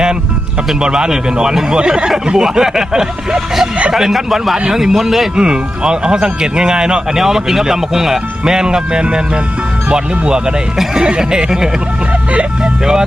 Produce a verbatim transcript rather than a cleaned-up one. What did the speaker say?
นถ้าเป็นบอลหวานนี่เป็นอ่อนบัว บัว เป็นขั้นหวานหวานๆอยู่นั่นนี่ม้วนเลย อืมเอาเอาสังเกตง่ายๆเนาะ อันนี้เอามากินกับตำบักหุ่งอ่ะ แมนครับแมนแมนแมนบอลหรือบัวก็ได้ แต่ว่า